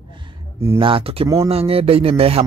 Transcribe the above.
Na tũkĩmona ng'enda-inĩ me hamwe.